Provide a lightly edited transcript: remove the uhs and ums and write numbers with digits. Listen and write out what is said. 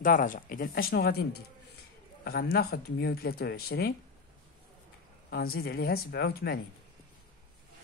درجة. إذا اشنو غادي ندير؟ غناخد 123 غنزيد عليها 87.